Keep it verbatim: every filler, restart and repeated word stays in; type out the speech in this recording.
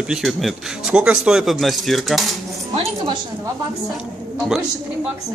Запихивает монету. Сколько стоит одна стирка? Маленькая машина два бакса, побольше три бакса.